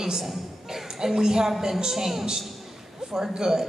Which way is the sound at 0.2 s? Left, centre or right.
Centre.